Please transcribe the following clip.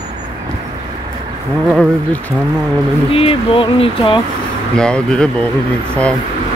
Moglo bi biti, a moglo bi biti. Di je bolnica? Da, di je bolnica?